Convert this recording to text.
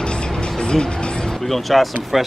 Salute. We're gonna try some fresh.